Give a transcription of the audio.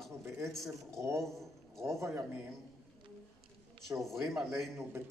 אנחנו בעצם רוב הימים שעוברים עלינו.